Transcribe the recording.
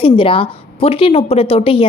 ఇందిరా పురిటి నొప్పులతోటి.